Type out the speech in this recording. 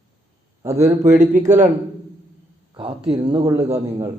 അതൊരു പേടിപ്പിക്കലാണ്. കാത്തിരുന്നു കൊള്ളുക നിങ്ങൾ.